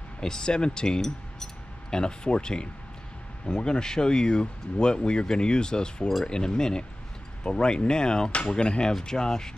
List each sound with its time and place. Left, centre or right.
0.2 s speech: centre